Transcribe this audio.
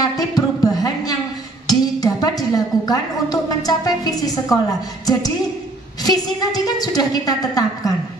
Perubahan yang dapat dilakukan untuk mencapai visi sekolah. Jadi visi tadi kan sudah kita tetapkan.